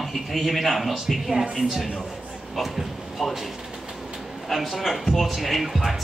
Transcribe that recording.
Can you hear me now? I'm not speaking into enough. Oh, apologies. Something about reporting and impact.